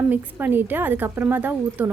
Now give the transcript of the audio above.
Mix பண்ணிவிட்டு அதுக்கப்புறமா தான் ஊற்றணும்.